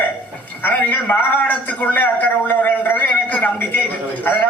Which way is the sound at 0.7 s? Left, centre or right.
Left.